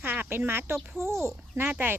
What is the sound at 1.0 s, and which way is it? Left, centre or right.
Speech, left.